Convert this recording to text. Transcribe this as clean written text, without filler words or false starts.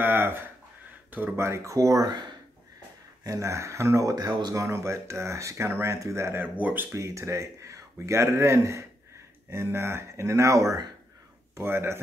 Total body core. And I don't know what the hell was going on, but she kind of ran through that at warp speed today. We got it in an hour, but I think.